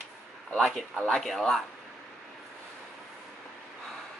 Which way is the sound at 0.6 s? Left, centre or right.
Centre.